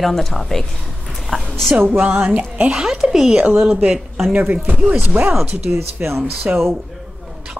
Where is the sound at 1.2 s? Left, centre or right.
Centre.